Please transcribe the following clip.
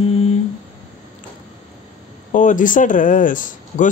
Oh, this address. Go.